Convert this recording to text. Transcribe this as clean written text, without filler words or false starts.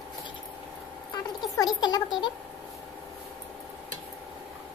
ତାପରେ ଟିକେ ସୋରିଷ ତେଲ ପକେଇବେ।